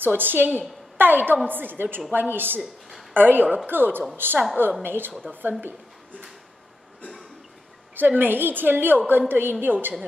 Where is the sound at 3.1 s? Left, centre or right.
Right.